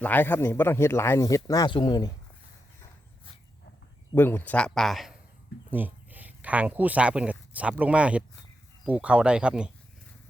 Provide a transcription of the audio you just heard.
หลายครับนี่บ่ต้องเฮ็ดหลายนี่เฮ็ดหน้าซุมือนี่ เบิ่งหุ่นสระปลา นี่ ข้างคู่สระเพิ่นก็สับลงมาเฮ็ด ปลูกเขาได้ครับนี่